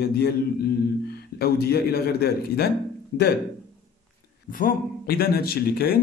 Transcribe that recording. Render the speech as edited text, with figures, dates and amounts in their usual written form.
ديال الاودية إلى غير ذلك. إذا دال، مفهوم؟ إذا هادشي اللي كاين.